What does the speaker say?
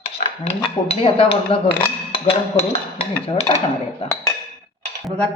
आणि मग फोडणी आता वरनं गरम गरम करून मी ह्याच्यावर टाकणार आहे आता. बघा.